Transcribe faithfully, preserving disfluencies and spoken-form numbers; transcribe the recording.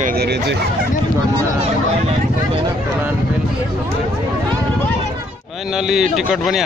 यो चाहिँ टिकटमा finally ticket पनि।